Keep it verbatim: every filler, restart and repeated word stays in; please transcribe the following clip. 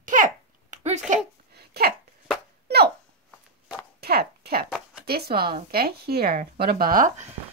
Cap. Where's cap? Cap. No. Cap, cap. This one, okay? Here. What about?